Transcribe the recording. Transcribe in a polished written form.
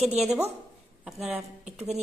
দিয়ে দেবো। আপনারা একটুখানি।